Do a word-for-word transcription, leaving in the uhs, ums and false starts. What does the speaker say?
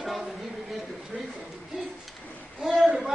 And he began to preach and to teach. Everybody.